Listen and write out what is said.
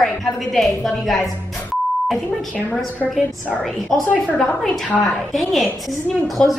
All right, have a good day. Love you guys. I think my camera is crooked. Sorry. Also, I forgot my tie. Dang it. This isn't even close.